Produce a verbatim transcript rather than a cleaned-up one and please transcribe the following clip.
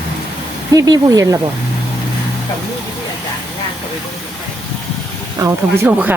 มีมีผู้เห็นหรอบ่ กับนี่ที่อาจารย์งานก็ไปเบิ่ง เอาท่านผู้ชมค่ะ